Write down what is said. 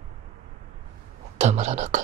たまらなか。